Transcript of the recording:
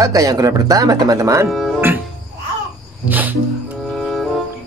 Oke, yang keluar pertama teman-teman.